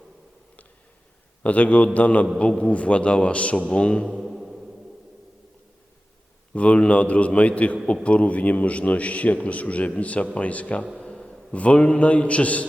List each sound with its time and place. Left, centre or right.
1.4 s a man's voice: left
4.1 s music: centre
6.5 s a man's voice: left
10.9 s a sound: centre
11.5 s a man's voice: left